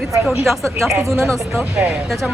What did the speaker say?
करून जास्त जास्त जुनं नसतं त्याच्यामुळे.